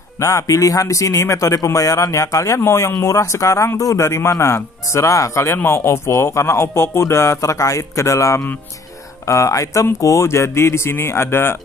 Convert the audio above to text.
Nah, pilihan di sini metode pembayarannya, kalian mau yang murah sekarang tuh dari mana? Serah, kalian mau OVO, karena OVO ku udah terkait ke dalam itemku, jadi di sini ada.